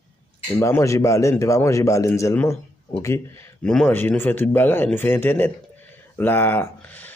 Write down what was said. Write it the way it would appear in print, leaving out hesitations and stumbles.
Nou pa manje balèn, pèp pa manje balèn sèlman, ok. Nou manje, nou fè tout bagay, nou fè entènèt. La.